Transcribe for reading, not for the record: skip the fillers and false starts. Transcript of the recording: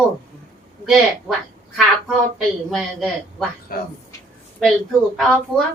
แยกไว้ขาพ่อตีแม่แยกไว้ ครับ เป็นผู้ต่อผัว